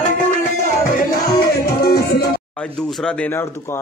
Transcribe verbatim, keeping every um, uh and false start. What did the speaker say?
आज दूसरा दिन है और दुकान।